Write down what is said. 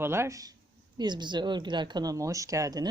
Merhabalar. Biz Bize Örgüler kanalıma hoş geldiniz.